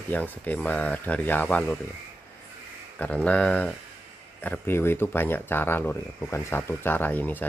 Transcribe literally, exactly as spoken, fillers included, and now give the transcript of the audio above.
Yang skema dari awal lur ya, karena R B W itu banyak cara lur ya, bukan satu cara ini saja.